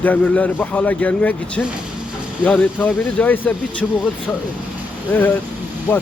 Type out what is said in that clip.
Demirleri bu hale gelmek için yani tabiri caizse bir çubuğu.